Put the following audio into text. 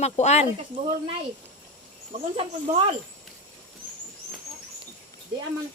Makuan. Kas Bohol nay. Magunsam kas Bohol. Di aman.